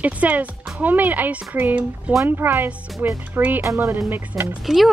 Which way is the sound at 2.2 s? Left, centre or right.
Right.